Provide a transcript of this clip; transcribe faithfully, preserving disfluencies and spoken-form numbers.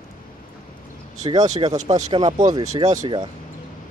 Σιγά σιγά θα σπάσεις κανένα πόδι, σιγά σιγά.